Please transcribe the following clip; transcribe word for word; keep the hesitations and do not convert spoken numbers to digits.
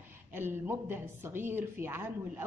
المبدع الصغير في عامة الأول.